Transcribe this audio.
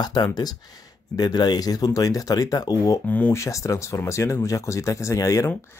Bastantes. Desde la 16.20 hasta ahorita hubo muchas transformaciones, muchas cositas que se añadieron.